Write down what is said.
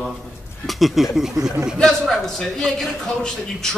That's what I would say. Yeah, get a coach that you trust.